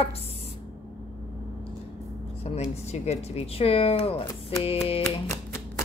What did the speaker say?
Cups. Something's too good to be true. Let's see.